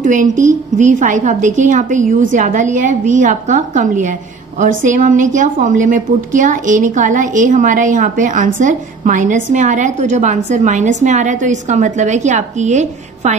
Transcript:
20 v 5। आप देखिए यहाँ पे u ज्यादा लिया है, v आपका कम लिया है। और सेम हमने क्या फॉर्मूले में पुट किया, a निकाला, a हमारा यहाँ पे आंसर माइनस में आ रहा है, तो जब आंसर माइनस में आ रहा है तो इसका मतलब है कि आपकी ये।